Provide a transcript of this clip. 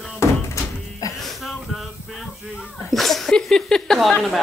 Talking about.